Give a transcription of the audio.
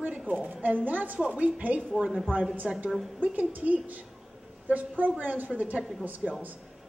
Critical, and that's what we pay for in the private sector. We can teach. There's programs for the technical skills.